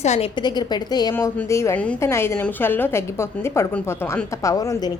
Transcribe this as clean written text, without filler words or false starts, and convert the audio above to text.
ఆ నొప్పి దగ్గర పెడితే ఏమవుతుంది, వెంటనే 5 నిమిషాల్లో తగ్గిపోతుంది, పడుకుని పోతాం. అంత పవర్ ఉంది దీనికి.